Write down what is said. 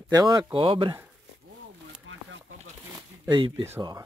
Tem uma cobra. Aí, pessoal.